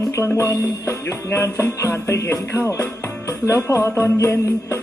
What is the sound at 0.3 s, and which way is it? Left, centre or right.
Music, left.